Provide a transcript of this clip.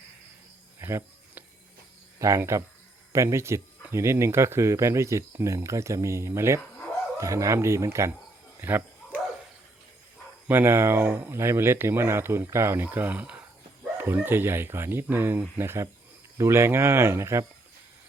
นะครับ ต่างกับแป้นพิจิตรอยู่นิดนึงก็คือแป้นพิจิตรหนึ่งก็จะมีเมล็ดแต่น้ำดีเหมือนกันนะครับ มะนาวไร้เมล็ดหรือมะนาวทูนเกล้าเนี่ยก็ ผลจะใหญ่กว่านิดนึงนะครับ ดูแลง่ายนะครับ